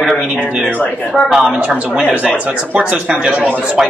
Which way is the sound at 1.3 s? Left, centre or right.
Centre.